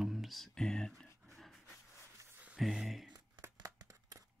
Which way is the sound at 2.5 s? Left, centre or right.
Centre.